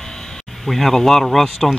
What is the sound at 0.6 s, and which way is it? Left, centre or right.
Speech, centre.